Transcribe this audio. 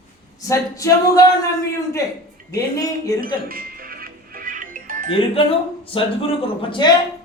సత్యముగా నమ్మి ఉంటే, దేన్ని? ఎరుకను. ఎరుకను సద్గురు కృపచే.